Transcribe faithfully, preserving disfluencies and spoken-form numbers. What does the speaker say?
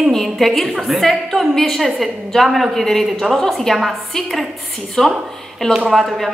E niente, il rossetto invece, se già me lo chiederete, già lo so, si chiama Secret Season e lo trovate ovviamente.